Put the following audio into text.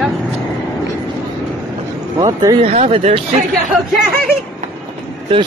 Well, there you have it. There she Okay. There.